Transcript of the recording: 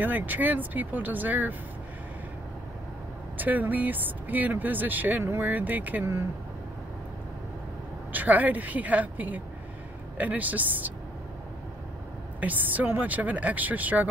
Like, trans people deserve to at least be in a position where they can try to be happy. And it's so much of an extra struggle.